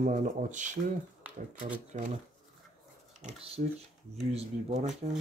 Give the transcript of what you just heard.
Nimani ochishi, коробка ni ochsak, USB bor ekan.